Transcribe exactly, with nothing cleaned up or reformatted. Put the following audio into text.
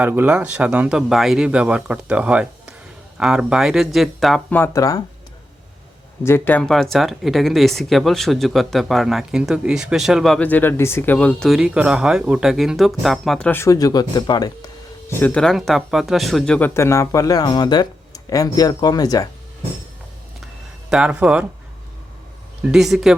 তারগুলা সাধারণত বাইরে ব্যবহার করতে হয়। আর বাইরের যে তাপমাত্রা, যে টেম্পারেচার, এটা কিন্তু এসি কেবল সহ্য করতে পারে না। কিন্তু স্পেশালভাবে যেটা ডিসি কেবল তৈরি করা হয়, ওটা কিন্তু তাপমাত্রা সহ্য করতে পারে। সুতরাং তাপমাত্রা সহ্য করতে না পারলে আমাদের অ্যাম্পিয়ার কমে যায়। তারপর ডিসি কেবল।